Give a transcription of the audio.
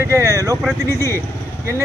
जे लोकप्रतिनिधी यांनी.